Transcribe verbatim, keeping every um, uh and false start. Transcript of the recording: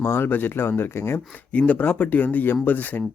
Small பட்ஜெட்டில் வந்திருக்குங்க. இந்த ப்ராப்பர்ட்டி வந்து எண்பது சென்ட்.